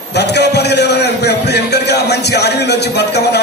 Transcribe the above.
బతుకమ్మ పండుగలు ఎప్పుడు వెనకటిగా మంచిగా అడవిలో వచ్చి బతుకమ్మ.